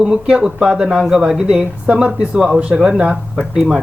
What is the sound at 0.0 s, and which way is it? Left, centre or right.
Speech, centre.